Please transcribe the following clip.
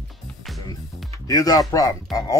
And here's our problem. Our